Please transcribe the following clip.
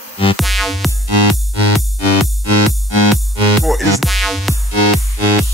What is.